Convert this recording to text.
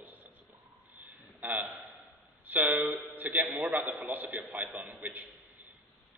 Sensible. So to get more about the philosophy of Python, which